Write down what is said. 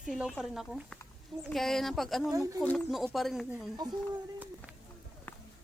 Silaw pa rin ako. Kaya na pag ano, kunot noo pa rin. Ako nga rin.